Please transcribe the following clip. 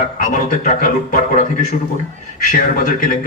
আমানতের টাকা লুটপাট করা থেকে শুরু করে শেয়ার বাজার কেলেঙ্কারি।